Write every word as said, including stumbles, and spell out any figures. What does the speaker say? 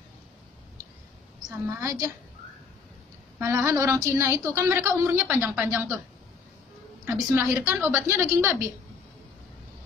Sama aja. Malahan orang Cina itu kan mereka umurnya panjang-panjang tuh. Habis melahirkan obatnya daging babi.